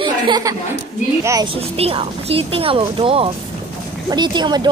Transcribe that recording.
Guys, he think I'm a dwarf. What do you think I'm a dwarf?